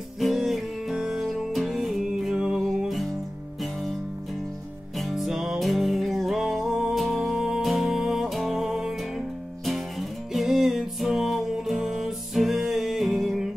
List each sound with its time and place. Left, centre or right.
0.2 s music: centre
2.8 s music: centre
4.9 s music: centre